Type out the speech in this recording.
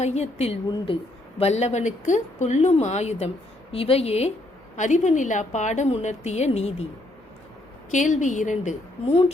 வையத்தில் உண்டு, வல்லவனுக்கு புல்லும் ஆயுதம். இவையே அறிவு நிலா பாடம் உணர்த்திய நீதி. கேள்வி 2. மூன்று.